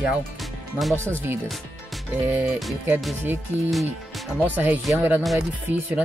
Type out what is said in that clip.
Nas nossas vidas. Eu quero dizer que a nossa região ela não é difícil, ela